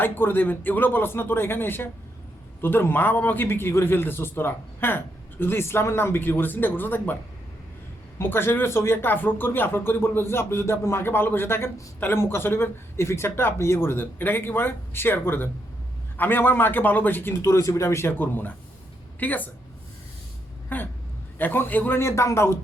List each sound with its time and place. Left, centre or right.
0.0 s a man's voice: left
8.2 s a man's voice: left
20.7 s a man's voice: left